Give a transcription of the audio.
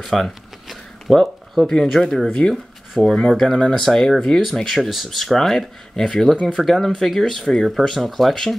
Fun. Well, hope you enjoyed the review. For more Gundam MSIA reviews, make sure to subscribe. And if you're looking for Gundam figures for your personal collection,